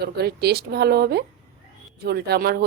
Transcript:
তরকারির টেস্ট ভালো হবে। ঝোলটা আমার।